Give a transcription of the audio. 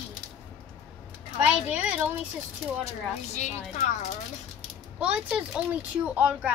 If I do, it only says 2 autographs inside. Card. Well, it says only 2 autographs.